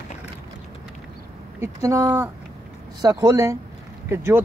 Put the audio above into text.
इतना सा खोलें कि जो।